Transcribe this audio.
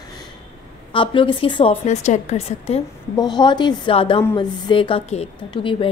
आप लोग इसकी सॉफ्टनेस चेक कर सकते हैं, बहुत ही ज़्यादा मज़े का केक था, टू बी।